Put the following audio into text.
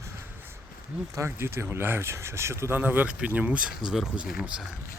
Ну так, діти гуляють. Зараз ще туди наверх піднімусь, зверху зніму це.